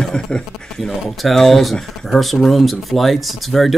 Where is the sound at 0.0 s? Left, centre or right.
Centre.